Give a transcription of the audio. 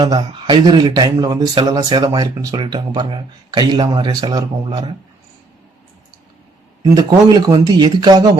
அந்த ஹைதர் அலி டைம்ல வந்து சிலைலாம் சேதமாயிருக்குன்னு சொல்லிட்டாங்க பாருங்க. கை இல்லாம நிறைய சிலை இருக்கும் உள்ளார. இந்த கோவிலுக்கு வந்து எதுக்காக